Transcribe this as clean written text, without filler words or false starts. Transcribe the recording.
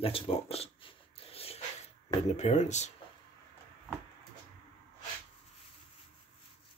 Letterbox made an appearance.